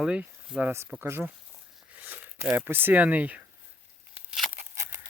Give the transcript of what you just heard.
Малий, зараз покажу. Посіяний.